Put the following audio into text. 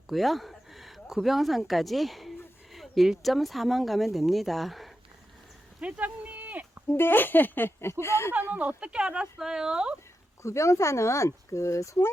고요. 구병산까지 1.4만 가면 됩니다. 회장님, 네. 구병산은 어떻게 알았어요? 구병산은 그